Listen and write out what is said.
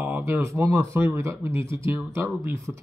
There's one more flavor that we need to do. That would be for